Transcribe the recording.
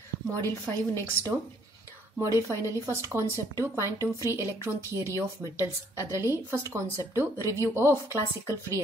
Module 5 next. Module 5ನಲ್ಲಿ first concept quantum free electron theory of metals. ಅದರಲ್ಲಿ first concept review of classical free.